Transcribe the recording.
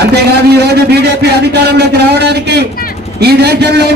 అంతేకాదు, ఈ రోజు బీజేపీ అధికారంలోకి రావడానికి ఈ దేశంలో.